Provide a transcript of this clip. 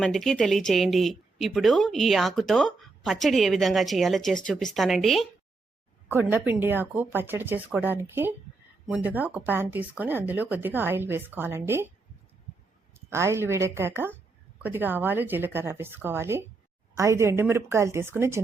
మందికి తెలియచేయండి. ఇప్పుడు ఈ ఆకుతో పచ్చడి ఏ విధంగా చేయాలో చేసి చూపిస్తానండి. కొండపిండి ఆకు పచ్చడి చేసుకోవడానికి ముందుగా ఒక ప్యాన్ తీసుకొని అందులో కొద్దిగా ఆయిల్ వేసుకోవాలండి. ఆయిల్ వేడెక్కాక కొద్దిగా ఆవాలు, జీలకర్ర వేసుకోవాలి. 5 ఎండుమిరపకాయలు తీసుకుని చిన్న